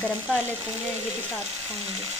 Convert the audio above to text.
गर्म कर लेते हैं, ये भी साथ खाएंगे।